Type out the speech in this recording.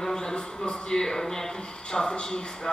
Z nedostupnosti nějakých částečných ztrát.